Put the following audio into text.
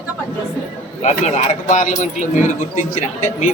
పనిచేస్తాను. కాదు మేడం, అరకు పార్లమెంట్లో మీరు గుర్తించిన, అంటే మీ